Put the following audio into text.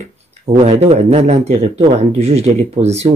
هو هذا، وعندنا l'interrupteur عنده جوج ديال les positions.